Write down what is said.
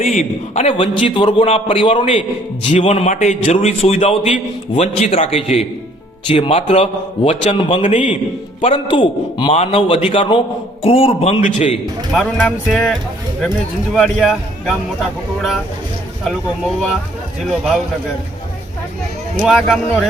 ગરીબ અને વંચિત વર્ગોના પરિવારોને જીવન માટે જરૂરી સુવિધાઓથી વંચિત રાખે છે, જે માત્ર વચન ભંગ નહીં પરંતુ માનવ અધિકારનો ક્રૂર ભંગ છે. મારું નામ છે રમેશ ઝીંઝુવાડિયા, ગામ મોટા ખુટવડા, તાલુકો મહુવા, જિલ્લો ભાવનગર. હું આ ગામનો.